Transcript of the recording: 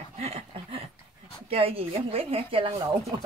Chơi gì không biết, chơi lăn lộn.